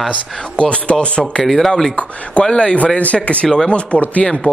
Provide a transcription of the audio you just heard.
Más costoso que el hidráulico. ¿Cuál es la diferencia? Que si lo vemos por tiempo,